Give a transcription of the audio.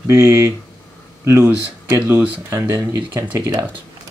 be loose, get loose, and then you can take it out.